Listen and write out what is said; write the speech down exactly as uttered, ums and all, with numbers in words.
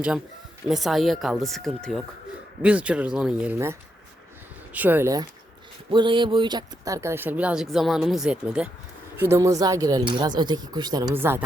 Amcam mesaiye kaldı, sıkıntı yok. Biz uçururuz onun yerine. Şöyle. Buraya boyayacaktık da arkadaşlar, birazcık zamanımız yetmedi. Şu damızlığa girelim biraz. Öteki kuşlarımız zaten.